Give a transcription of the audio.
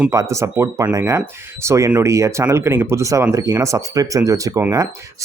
பார்த்து சப்போர்ட் பண்ணுங்கள். ஸோ என்னுடைய சேனலுக்கு நீங்கள் புதுசாக வந்திருக்கீங்கன்னா சப்ஸ்கிரைப் செஞ்சு வச்சுக்கோங்க.